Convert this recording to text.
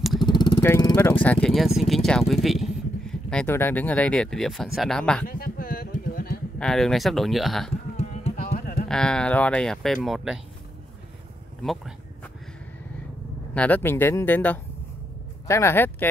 Kênh Bất động sản Thiện Nhân xin kính chào quý vị. Nay tôi đang đứng ở đây để địa phận xã Đá Bạc. À, đường này sắp đổ nhựa hả? À, đo đây là P1 đây. Mốc này. Là đất mình đến đến đâu? Chắc là hết.